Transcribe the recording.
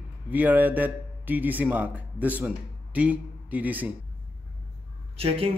We are at that TDC mark, this one, TTDC. Checking.